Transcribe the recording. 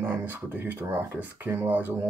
90s with the Houston Rockets. Hakeem Olajuwon.